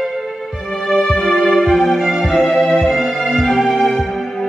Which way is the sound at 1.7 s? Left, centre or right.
Centre.